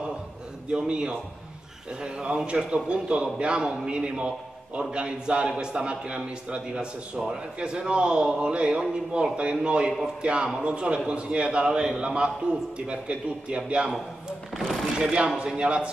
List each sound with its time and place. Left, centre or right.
0.7 s a man's voice: centre
14.6 s speech: centre
15.3 s a man's voice: right